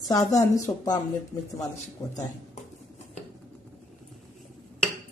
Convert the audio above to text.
साधा आणि सोपा आमलेट मी तुम्हाला शिकवत आहे.